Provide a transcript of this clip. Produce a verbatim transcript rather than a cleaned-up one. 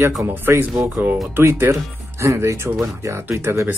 Como Facebook o Twitter. De hecho, bueno, ya Twitter debe